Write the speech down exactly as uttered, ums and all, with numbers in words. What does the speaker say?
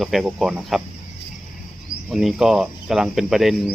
กาแฟกกอกนะครับ วันนี้ก็กำลังเป็นประเด็น